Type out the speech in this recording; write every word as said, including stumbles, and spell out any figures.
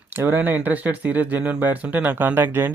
ఎవరైనా interested, serious, genuine buyers ఉంటే నాకు కాంటాక్ట్ చేయండి.